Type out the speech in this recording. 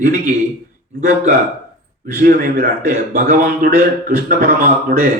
దీనికి ఇంకొక విషయం ఏమిరా అంటే భగవంతుడే కృష్ణ పరమాత్ముడే.